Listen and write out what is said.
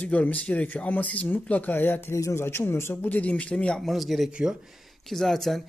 Görmesi gerekiyor. Ama siz mutlaka eğer televizyonunuz açılmıyorsa bu dediğim işlemi yapmanız gerekiyor. Ki zaten.